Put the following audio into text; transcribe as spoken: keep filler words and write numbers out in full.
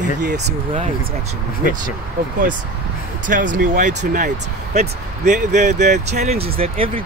Yes, you're right, actually, which of course tells me why tonight. But the, the, the challenge is that every